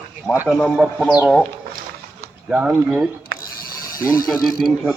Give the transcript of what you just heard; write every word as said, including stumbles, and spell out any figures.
মাথা নম্বর পনেরো জাহাঙ্গীর, তিন কেজি তিনশো।